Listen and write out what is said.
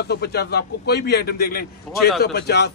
650 आपको कोई भी आइटम देख लें, 650।